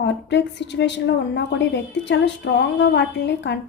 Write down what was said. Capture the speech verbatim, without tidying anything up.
Heart break సిచ్యువేషన్లో ఉన్నా కూడా ఈ వ్యక్తి చాలా స్ట్రాంగ్గా వాటిని కంట్రోల్.